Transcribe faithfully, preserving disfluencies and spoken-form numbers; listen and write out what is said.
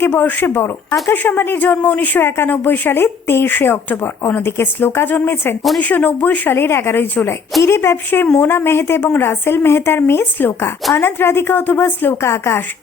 বয়সে বড়। আকাশ আম্বানির জন্ম উনিশশো একানব্বই সালে তেইশে অক্টোবর। অন্যদিকে শ্লোকা জন্মেছেন উনিশশো নব্বই সালের এগারোই জুলাই। হিরে ব্যবসায়ী মোনা মেহতা এবং রাসেল মেহতার মেয়ে শ্লোকা। অনন্ত রাধিকা অথবা শ্লোকা আকাশ।